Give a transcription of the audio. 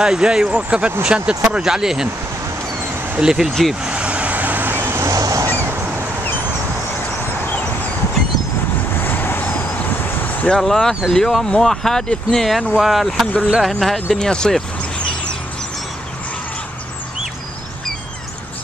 هاي جاي وقفت مشان تتفرج عليهن اللي في الجيب. يلا اليوم 1/2 والحمد لله انها الدنيا صيف.